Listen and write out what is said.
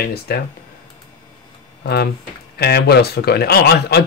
This down. And what else have I got in it? Oh, I